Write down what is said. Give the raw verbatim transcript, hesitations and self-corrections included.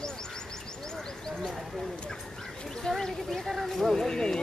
চলো এদিকে বিয়ে।